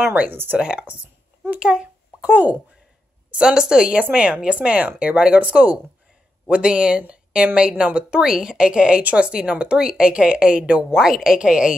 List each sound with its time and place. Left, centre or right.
0.1 s speech: right
0.6 s a woman's voice: centre
1.6 s a sound: centre
3.3 s a woman's voice: centre
6.5 s a woman's voice: centre
7.0 s a woman's voice: right